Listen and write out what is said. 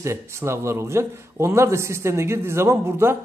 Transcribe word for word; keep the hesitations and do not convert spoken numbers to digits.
De sınavlar olacak. Onlar da sistemine girdiği zaman burada.